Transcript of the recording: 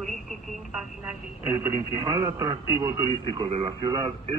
El principal atractivo turístico de la ciudad es.